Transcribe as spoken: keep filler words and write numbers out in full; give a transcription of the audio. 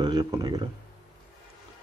Japon'a göre.